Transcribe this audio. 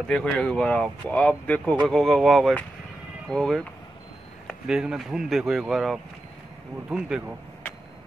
देखो एक बार आप देखोगे, कहोगे वाह भाई, कहोगे देखना धुंध देखो एक बार आप, वो धुंध देखो।